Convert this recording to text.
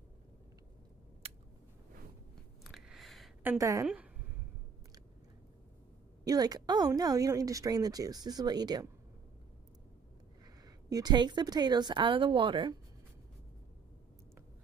And then you're like, oh no, you don't need to strain the juice. This is what you do. You take the potatoes out of the water.